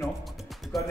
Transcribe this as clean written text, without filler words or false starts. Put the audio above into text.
Because.